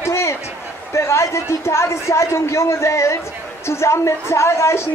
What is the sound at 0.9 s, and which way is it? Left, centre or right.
A man's voice, left.